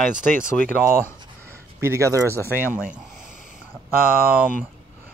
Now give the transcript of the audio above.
United States so we could all be together as a family.